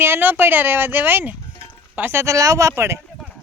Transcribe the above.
આ ન પડ્યા રહેવા દેવાય ને, પાછા તો લાવવા પડે.